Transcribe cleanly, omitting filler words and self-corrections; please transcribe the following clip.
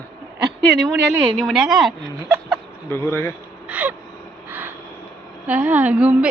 ನಿಮ್ಮ ಮನೆಯಲ್ಲಿ, ನಿಮ್ಮ ಮನ್ಯಾಗ? ಬೆಂಗಳೂರಾಗ. ಗುಂಬೆ.